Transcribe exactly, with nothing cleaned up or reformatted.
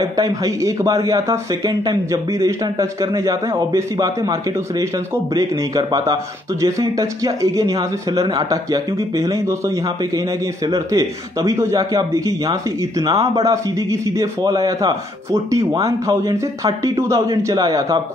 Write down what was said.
Time high एक बार गया था, सेकंड टाइम जब भी रेजिस्टेंस टच करने जाते हैं ऑब्वियसली बात है मार्केट उस रेजिस्टेंस को ब्रेक नहीं कर पाता। तो जैसे ही टच किया अगेन यहाँ से सेलर ने अटैक किया, क्योंकि पहले ही दोस्तों यहाँ पे कहीं ना कहीं सेलर थे, तभी तो जाके आप देखिए यहाँ से इतना बड़ा सीधे की सीधे फॉल आया था, forty one thousand से thirty two thousand चला आया था।